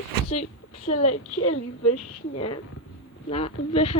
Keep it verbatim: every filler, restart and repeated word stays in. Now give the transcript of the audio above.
Przy, przylecieli we śnie na.